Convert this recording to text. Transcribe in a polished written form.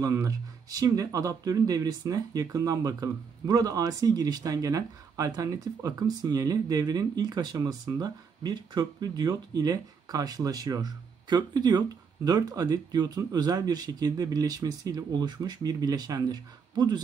Kullanılır. Şimdi adaptörün devresine yakından bakalım. Burada AC girişten gelen alternatif akım sinyali devrenin ilk aşamasında bir köprü diyot ile karşılaşıyor. Köprü diyot 4 adet diyotun özel bir şekilde birleşmesiyle oluşmuş bir bileşendir. Bu